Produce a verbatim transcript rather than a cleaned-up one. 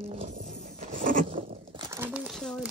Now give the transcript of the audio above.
Other shower.